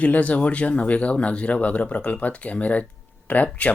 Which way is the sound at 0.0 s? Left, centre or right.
Left.